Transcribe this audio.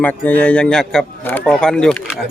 มักใหญ่ๆยักษ์ๆครับหาพอพันธุ์อยู่อ่ะ